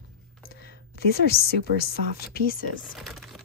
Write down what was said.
These are super soft pieces.